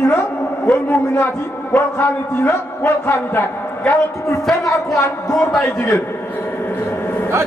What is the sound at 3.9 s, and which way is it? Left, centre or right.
Speech, left.